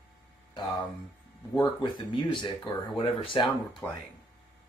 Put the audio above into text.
work with the music or whatever sound we're playing.